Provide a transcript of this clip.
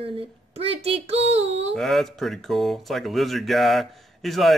Pretty cool. That's pretty cool. It's like a lizard guy. He's like.